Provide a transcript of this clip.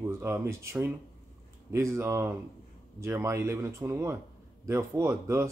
Was Miss Trina. This is Jeremiah 11 and 21. Therefore, thus